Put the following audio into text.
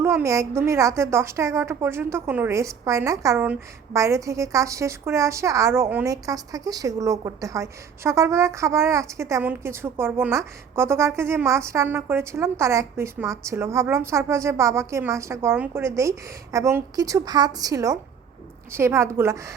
আমি একদমই রাতে 10টা 11টা পর্যন্ত কোনো রেস্ট পাই না, কারণ বাইরে থেকে কাজ শেষ করে আসে আরও অনেক কাজ থাকে, সেগুলোও করতে হয়। সকালবেলার খাবারের আজকে তেমন কিছু করব না। গতকালকে যে মাছ রান্না করেছিলাম তার এক পিস মাছ ছিল, ভাবলাম সারফরাজের বাবাকে মাছটা গরম করে দেই, এবং কিছু ভাত ছিল সেই ভাতগুলো।